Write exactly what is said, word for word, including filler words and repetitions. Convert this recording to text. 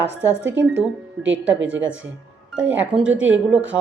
আস্তে আস্তে কিন্তু দেড়টা বেজে গেছে, তাই এখন যদি এগুলো খাওয়া।